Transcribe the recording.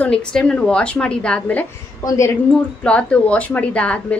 Next time ನಾನು wash ಮಾಡಿದಾದಮೇಲೆ ಒಂದು 2-3 cloth wash ಮಾಡಿದಾದಮೇಲೆ.